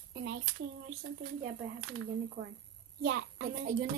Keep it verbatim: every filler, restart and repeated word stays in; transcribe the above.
An ice cream or something? Yeah, but it has to be unicorn. Yeah, I'm gonna. Like a unicorn.